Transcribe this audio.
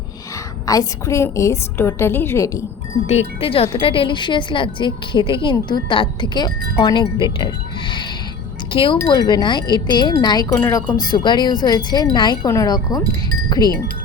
Ice cream is totally ready. দেখতে যতটা delicious লাগছে, খেতে কিন্তু তার থেকে অনেক বেটার। কেউ বলবে না এতে নাই কোনো রকম সুগার ইউজ হয়েছে, নাই কোনো রকম ক্রিম।